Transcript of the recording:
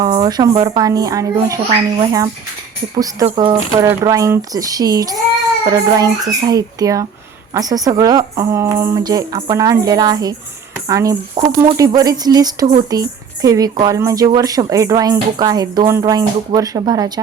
100 पानी आणि 200 पानी वह्या, हे पुस्तकं, परत ड्रॉइंगचं शीट्स, परत ड्रॉइंगचं साहित्य, असं सगळं म्हणजे आपण आणलेलं आहे. आणि खूप मोठी बरीच लिस्ट होती. फेविकॉल म्हणजे वर्ष, हे ड्रॉइंग बुक आहे, दोन ड्रॉइंग बुक वर्षभराच्या.